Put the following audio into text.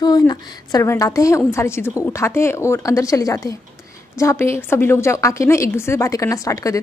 जो है ना सर्वेंट आते हैं, उन सारी चीज़ों को उठाते हैं और अंदर चले जाते हैं, जहाँ पे सभी लोग जब आके ना एक दूसरे से बातें करना स्टार्ट कर देते।